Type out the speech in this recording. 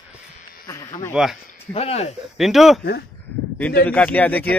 वाह रिंटू, रिंटू भी काट लिया देखिए।